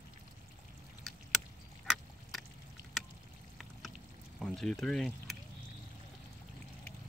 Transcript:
1, 2, 3.